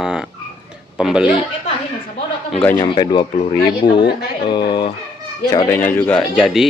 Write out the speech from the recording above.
pembeli, nggak nyampe 20.000 COD-nya juga. Jadi.